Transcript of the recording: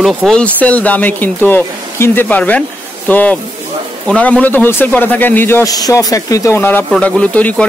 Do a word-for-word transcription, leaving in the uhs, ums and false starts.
Wholesale দামে কিন্তু কিনতে পারবেন। তো ওনারা মূলত হোলসেল করে থাকে, নিজস্ব ফ্যাক্টরিতে ওনারা প্রোডাক্টগুলো তৈরি করে।